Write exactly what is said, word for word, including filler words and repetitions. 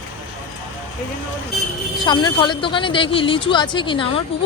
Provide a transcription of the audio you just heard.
সামনের ফলের দোকানে দেখি লিচু আছে কিনা। আমার পুপু।